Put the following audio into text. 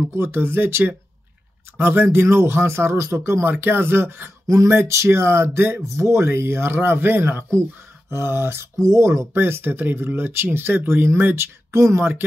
Cotă 10. Avem din nou Hansa Rostock că marchează un meci de volei, Ravenna cu Scuolo peste 3,5 seturi în meci, Thun marchează.